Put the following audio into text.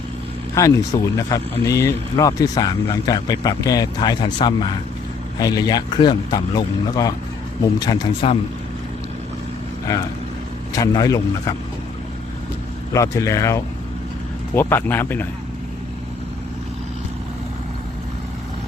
510 นะครับ อันนี้รอบที่ 3 หลังจากไปปรับแก้ท้าย transom มา ให้ระยะเครื่องต่ำลง แล้วก็มุมชัน transom ชันน้อยลงนะครับ รอบที่แล้ว หัวปากน้ำไปหน่อย